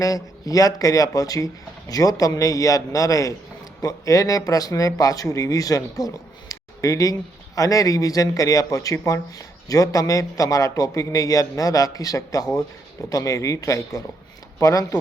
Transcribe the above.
યાદ કર્યા પછી જો તમને યાદ ન રહે તો એને પ્રશ્નને પાછું રિવિઝન કરો. રીડિંગ અને રિવિઝન કર્યા પછી પણ જો તમે તમારા ટોપિકને યાદ ન રાખી શકતા હોય તો તમે રીટ્રાય કરો, પરંતુ.